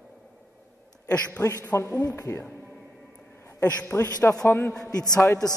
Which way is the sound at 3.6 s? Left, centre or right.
Left.